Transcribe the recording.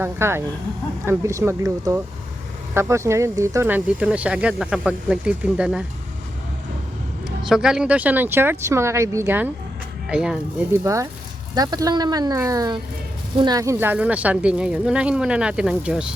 Langka eh. Ang bilis magluto. Tapos ngayon dito, nandito na siya agad, nagtitinda na. So galing daw siya ng church, mga kaibigan. Ayan, eh di ba? Dapat lang naman na unahin, lalo na Sunday ngayon. Unahin muna natin ang Diyos.